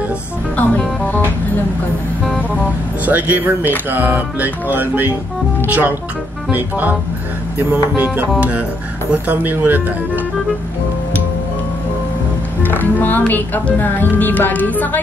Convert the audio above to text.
Okay, alam ko na. So I gave her makeup, like all my junk makeup. Yung mga makeup na, mag-thumbnail muna tayo. Yung mga makeup na hindi bagay sa kanya.